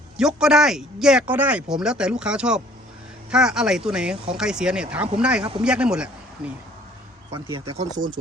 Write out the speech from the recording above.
ยกก็ได้ แยกก็ได้ ผมแล้วแต่ลูกค้าชอบ ถ้าอะไรตัวไหนของใครเสียเนี่ยถามผมได้ครับ ผมแยกได้หมดแหละนี่ ฟอนเทียแต่คอนโซล